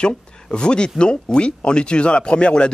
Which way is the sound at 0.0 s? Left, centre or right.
Left.